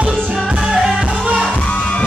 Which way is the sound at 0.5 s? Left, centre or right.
Right.